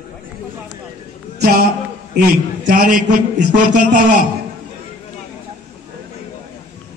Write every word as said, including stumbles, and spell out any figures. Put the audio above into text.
चार एक चार एक स्कोर चलता हुआ।